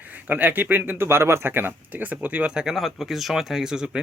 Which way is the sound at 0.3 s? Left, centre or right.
Right.